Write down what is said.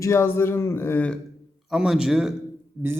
Cihazların amacı bizi